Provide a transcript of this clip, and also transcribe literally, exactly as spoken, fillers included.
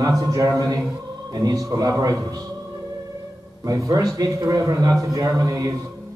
Nazi Germany and its collaborators. My first victory over Nazi Germany is.